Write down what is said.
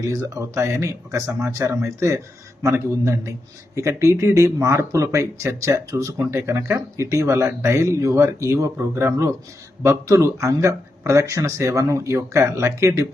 Release అవుతాయని ఒక సమాచారం అయితే మనకి ఉందండి. ఇక టీటీడీ మార్పులపై చర్చ చూసుకుంటే కనుక ఇటీవల dial your EO ప్రోగ్రాంలో భక్తులు అంగ ప్రదక్షిణ సేవను ఈ యొక్క లక్కీ డిప్.